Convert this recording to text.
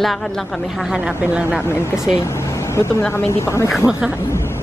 Lakad lang kami, hahanapin lang namin kasi gutom na kami, hindi pa kami kumakain.